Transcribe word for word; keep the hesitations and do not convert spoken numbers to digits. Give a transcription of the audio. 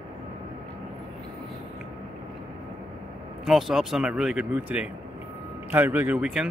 Also helps on my really good mood today. Had a really good weekend.